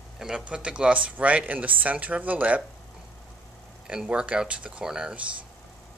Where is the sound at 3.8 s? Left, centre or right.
Centre.